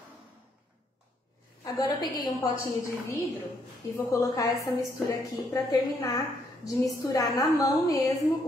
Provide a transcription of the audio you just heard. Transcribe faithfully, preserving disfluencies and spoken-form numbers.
Agora eu peguei um potinho de vidro e vou colocar essa mistura aqui pra terminar de misturar na mão mesmo.